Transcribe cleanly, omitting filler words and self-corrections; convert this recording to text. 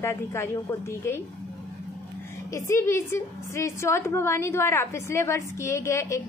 पदाधिकारियों को दी गई। इसी बीच श्री चौथ भवानी द्वारा पिछले वर्ष किए गए एक